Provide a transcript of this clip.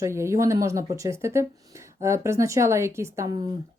Є. Його не можна почистити. Призначала якісь там.